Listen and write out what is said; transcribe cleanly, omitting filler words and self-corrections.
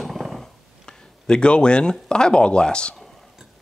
They go in the highball glass.